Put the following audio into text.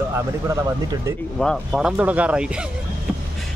അവന് കൂടെ വന്നിട്ടുണ്ട്. പടം തുടങ്ങാറായി.